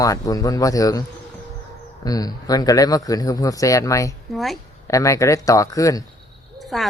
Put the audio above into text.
อดบุญเพิ่นบ่ถึง เพิ่นก็เลยมาขืนฮึบๆใส่แอดใหม่ น้อย แอดใหม่ก็เลยต่อขึ้น ฟ้า